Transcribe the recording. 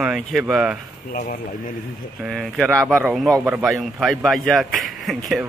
Hingkhe ba. Rubber laimani. Hingkhe rubber rok nokbar bayung phai baijak. Hingkhe.